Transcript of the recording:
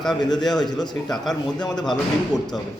টাকা বেঁধে দেওয়া হয়েছিল, সেই টাকার মধ্যে আমাদের ভালো টিম করতে হবে।